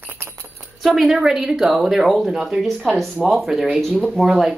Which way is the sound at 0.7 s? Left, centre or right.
Centre.